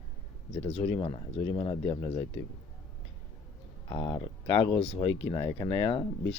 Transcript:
যেটা জরিমানা, জরিমানা দিয়ে আপনার যাইতে হইব। আর কাগজ হয় কি না এখানে।